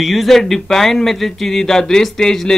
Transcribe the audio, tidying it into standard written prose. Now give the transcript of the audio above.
User defined method چې دی، دا درې stage لري.